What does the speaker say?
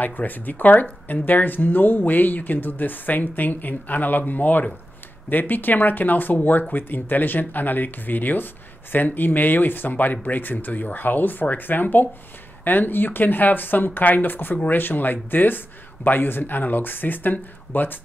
Micro SD card, and there is no way you can do the same thing in analog model. The IP camera can also work with intelligent analytic videos, send email if somebody breaks into your house, for example, and you can have some kind of configuration like this by using analog system, but